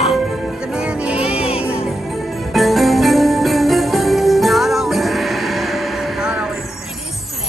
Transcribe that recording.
The Manny. It's not always sunny though. It's not always sunny. It is today.